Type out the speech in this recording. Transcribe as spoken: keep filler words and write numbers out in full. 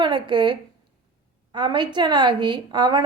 அமைச்சனாகி அவனது.